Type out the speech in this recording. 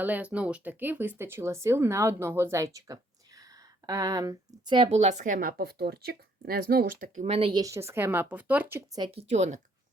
Але знову ж таки вистачило сил на одного зайчика. Це була схема повторчик. Знову ж таки, в мене є ще схема повторчик, це кітьонок.